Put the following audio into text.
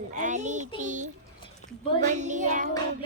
आली ती बोलिया.